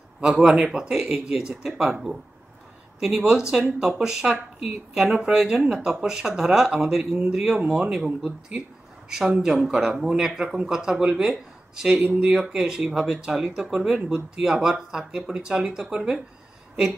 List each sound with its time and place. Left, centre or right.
0.4 s speech: centre
9.4 s speech: centre
12.0 s speech: centre